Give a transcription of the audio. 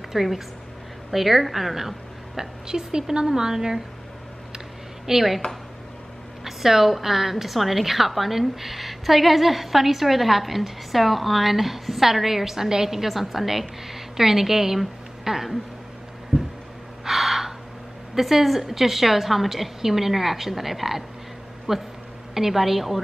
3 weeks later. I don't know, but she's sleeping on the monitor. Anyway, so just wanted to hop on and tell you guys a funny story that happened. So on Saturday or Sunday, I think it was on Sunday, during the game, this is just shows how much human interaction that I've had with anybody older.